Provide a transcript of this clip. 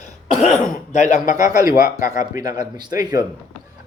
Dahil ang makakaliwa, kakampi ng administration.